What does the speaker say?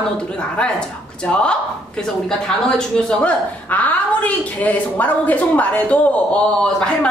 단어들은 알아야죠. 그죠? 그래서 우리가 단어의 중요성은 아무리 계속 말하고 계속 말해도 할